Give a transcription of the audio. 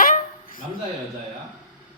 남자야, 여자야?